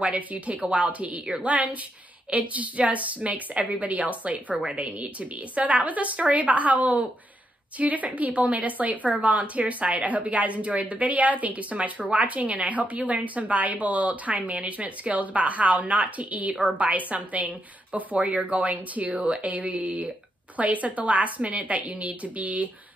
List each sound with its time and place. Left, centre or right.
0.0 s a woman's voice: right